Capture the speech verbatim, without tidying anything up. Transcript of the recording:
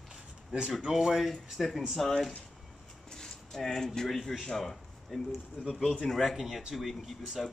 There's your doorway, step inside, and you're ready for your shower. And the little built-in rack in here too where you can keep your soap.